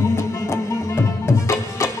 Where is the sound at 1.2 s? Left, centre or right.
Left.